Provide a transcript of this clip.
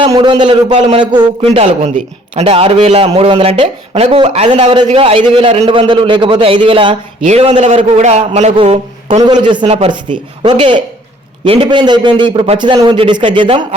300 రూపాయలు మనకు క్వింటాలకు ఉంది. అంటే 6,300 అంటే మనకు యాజ్ అండ్ యావరేజ్గా 5,200 లేకపోతే 5,700 వరకు కూడా మనకు కొనుగోలు చేస్తున్న పరిస్థితి. ఓకే, ఎండిపోయింది అయిపోయింది. ఇప్పుడు పచ్చిదాని గురించి డిస్కస్ చేద్దాం.